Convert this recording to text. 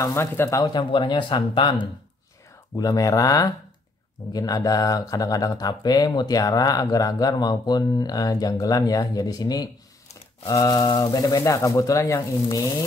Pertama kita tahu campurannya santan, gula merah, mungkin ada kadang-kadang tape, mutiara, agar-agar maupun janggelan ya. Jadi sini beda-beda. Kebetulan yang ini